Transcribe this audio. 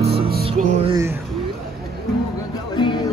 Сумской.